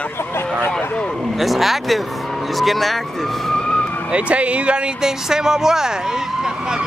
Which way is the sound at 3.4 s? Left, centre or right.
Centre.